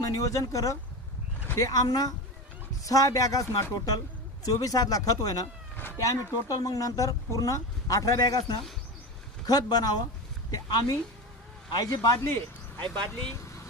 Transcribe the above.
नियोजन कर ते आमना 6 बॅगासमा टोटल 24 हातला खत होय ना, ते आम्ही टोटल मग नंतर पूर्ण 18 बॅगासनं खत बनावं. ते आम्ही आई जी बादली, आई बादली.